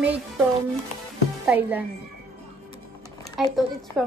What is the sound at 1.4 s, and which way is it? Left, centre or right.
Speech, centre.